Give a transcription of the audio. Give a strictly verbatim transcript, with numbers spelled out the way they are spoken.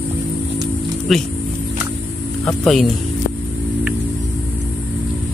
Wih, apa ini?